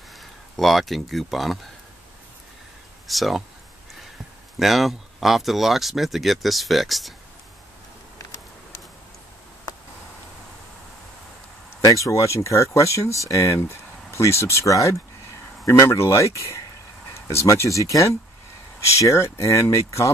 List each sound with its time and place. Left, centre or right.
0.2 s speech: centre
3.1 s speech: centre
4.6 s speech: centre
11.8 s speech: left